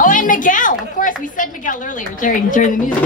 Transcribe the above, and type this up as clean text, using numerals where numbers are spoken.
Oh, and Miguel! Of course, we said Miguel earlier during the music.